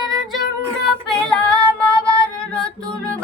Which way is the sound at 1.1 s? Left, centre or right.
Centre.